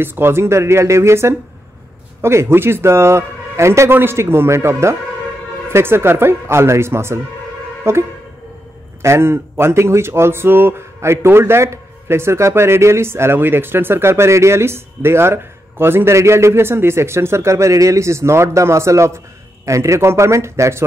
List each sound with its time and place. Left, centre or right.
0.0 s speech: right
9.0 s speech: right